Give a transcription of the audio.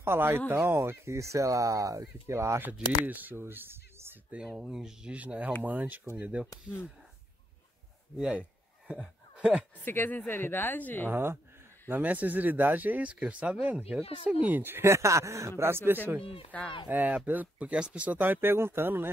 Falar então, que sei lá, o que que ela acha disso, se tem um indígena é romântico, entendeu? E aí? Você quer sinceridade? Aham. Na minha sinceridade é isso, quero saber, quero que é o seguinte, para as pessoas. É, porque as pessoas estavam me perguntando, né?